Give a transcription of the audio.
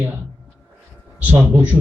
Sarhoşun.